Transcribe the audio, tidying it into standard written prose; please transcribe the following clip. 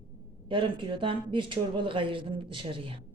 Yarım kilodan bir çorbalık ayırdım dışarıya.